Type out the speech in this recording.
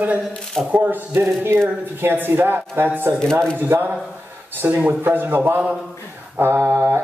Of course, did it here. If you can't see that, that's Gennady Zyuganov sitting with President Obama.